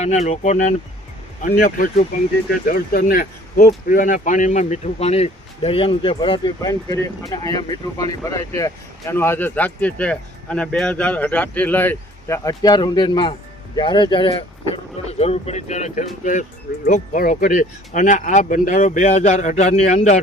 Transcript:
અને લોકોને, અન્ય પશુ પંખી કે જળચરને ખૂબ પીવાના પાણીમાં મીઠું પાણી દરિયાનું જે ભરાતું એ બંધ કરી અને અહીંયા મીઠું પાણી ભરાય છે, એનું આજે સાક્ષી છે. અને 2018થી લઈ તે અત્યાર સુધીમાં જ્યારે જ્યારે ખેડૂતોને જરૂર પડી ત્યારે ખેડૂતોએ લોકફાળો કરી અને આ બંધારો 2018ની અંદર.